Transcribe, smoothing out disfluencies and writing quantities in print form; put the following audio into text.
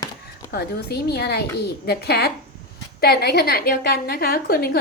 ขอดูซิมีอะไรอีก The Cat แต่ในขณะเดียวกันนะคะ คุณเป็นคน